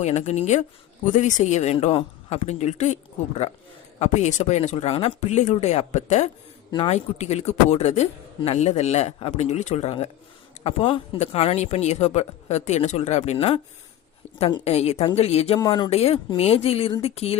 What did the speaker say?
எனக்கு நீங்கள் உதவி செய்ய வேண்டும் அப்படின்னு சொல்லிட்டு கூப்பிடுறா. அப்போ ஏசப்பா என்ன சொல்கிறாங்கன்னா, பிள்ளைகளுடைய அப்பத்தை நாய்க்குட்டிகளுக்கு போடுறது நல்லதல்ல அப்படின்னு சொல்லி சொல்கிறாங்க. அப்போ இந்த கானானிய பெண் ஏசப்பா என்ன சொல்கிறா அப்படின்னா, தங்கள் எஜமானுடைய மேஜையிலிருந்து கீழே